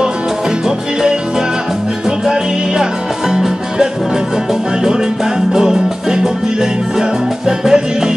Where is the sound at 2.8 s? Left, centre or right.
Centre.